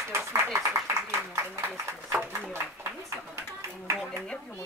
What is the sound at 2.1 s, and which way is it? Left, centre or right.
Speech, right.